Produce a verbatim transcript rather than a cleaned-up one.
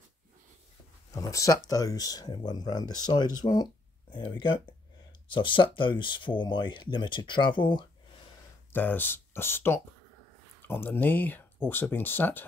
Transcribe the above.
And I've sat those in one round this side as well. There we go. So I've sat those for my limited travel. There's a stop on the knee also been sat.